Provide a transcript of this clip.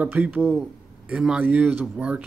Of people in my years of working.